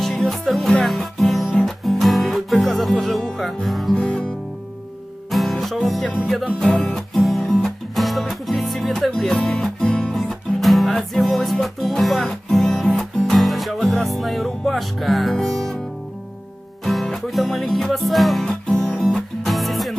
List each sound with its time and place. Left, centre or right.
0.0 s music: centre
3.9 s music: centre
5.3 s music: centre
16.8 s music: centre
18.7 s music: centre
19.1 s music: centre